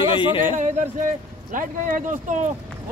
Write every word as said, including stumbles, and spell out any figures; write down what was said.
गई है। इधर से लाइट गई है दोस्तों।